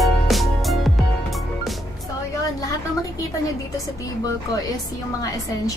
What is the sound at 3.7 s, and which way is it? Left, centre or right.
Speech, centre.